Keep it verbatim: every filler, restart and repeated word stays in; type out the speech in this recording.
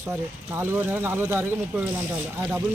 Sorry, నాలుగో నెల నాలుగో తారీఖు ముప్పై వేలు అంటారు. ఆ డబ్బులు.